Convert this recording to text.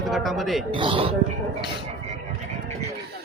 गटामध्ये.